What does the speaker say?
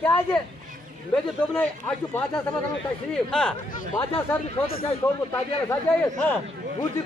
کیٛازِ؟ مےٚ دیُت دوٚپنَے، اَسہِ چھُ بادشاہ صٲبَس اَنُن تشریٖف۔ آ۔ بادشاہ صٲبنہِ خٲطرٕ چھُ اَسہِ تھوٚومُت طبیلہٕ سجٲیِتھ۔ آ۔ گُرۍ۔